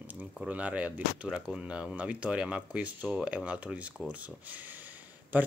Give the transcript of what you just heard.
Incoronare addirittura con una vittoria, ma questo è un altro discorso.